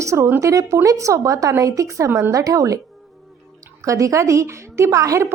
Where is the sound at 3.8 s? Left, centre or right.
Right.